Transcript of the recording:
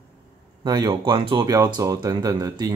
那有关坐标轴等等的定。